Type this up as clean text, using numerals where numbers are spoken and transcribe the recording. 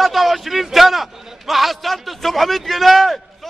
23 سنة ما حصلت 700 جنيه.